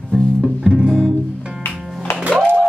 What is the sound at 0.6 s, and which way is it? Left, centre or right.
Music, right.